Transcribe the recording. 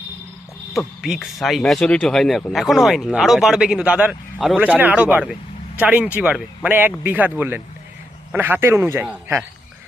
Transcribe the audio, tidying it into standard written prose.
কত big size. Maturity হয়নি এখন। এখনো হয়নি, আরো বাড়বে কিন্তু দাদার বলেছিলেন আরো 4 ইঞ্চি। আরো বাড়বে, 4 ইঞ্চি বাড়বে, মানে এক বিঘাত বললেন, মানে হাতের অনুযায়ী। হ্যাঁ।